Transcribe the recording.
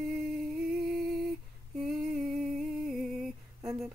And the